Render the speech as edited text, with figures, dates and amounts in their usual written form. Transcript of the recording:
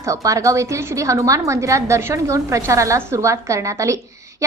पारगाव येथील श्री हनुमान मंदिरात दर्शन घेऊन प्रचाराला सुरुवात करण्यात आली.